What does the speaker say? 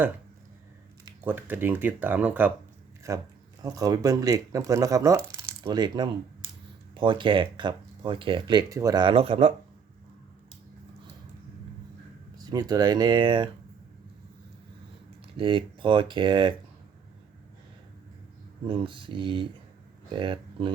อกดกระดิ่งติดตามนำครับ ครับ เฮาเข้าไปเบิ่งเลขนำเพิ่นเนาะครับเนาะ ตัวเลขนำพ่อแขกครับ พ่อแขกเลขเทวดาเนาะครับเนาะ สิมีตัวใดแน่ เลขพ่อแขก 1481